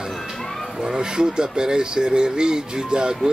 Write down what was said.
Conosciuta per essere rigida,